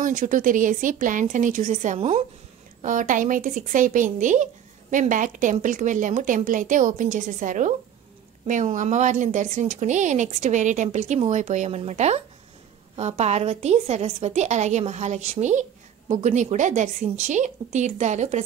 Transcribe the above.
చుట్టూ తిరిగేసి ప్లాంట్స్ అన్ని చూసేసాము. టైం అయితే 6 అయిపోయింది. మేము బ్యాక్ టెంపుల్కి వెళ్ళాము. టెంపుల్ అయితే ఓపెన్ చేసేసారు. మేము అమ్మవారిని దర్శించుకుని నెక్స్ట్ వేరే టెంపుల్కి మూవ్ అయిపోయామన్నమాట. పార్వతి, సరస్వతి అలాగే మహాలక్ష్మి ముగ్గురిని కూడా దర్శించి తీర్థాలు.